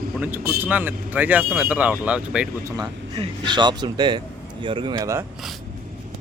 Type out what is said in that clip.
ఇప్పుడు నుంచి కూర్చున్నా, ట్రై చేస్తున్నా, నిద్ర రావట్లా. వచ్చి బయట కూర్చున్నా. ఈ షాప్స్ ఉంటే ఈ అరుగు మీద.